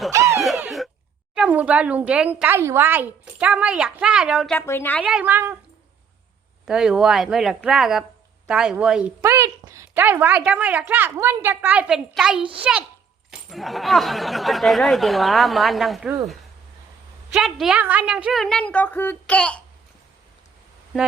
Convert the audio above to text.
สมมุติว่าลุงเท่งไตวาย ถ้าไม่รักษาเราจะเป็นอะไรมั่ง ไตวายไม่รักษาครับ ตายไว ผิด ไตวายถ้าไม่รักษา มันจะกลายเป็นไตเสร็จ อ๋อ แต่เลยที่ว่าห้ามอ่านหนังสือ สัตว์ที่ห้ามอ่านหนังสือนั่นก็คือแกะ ไห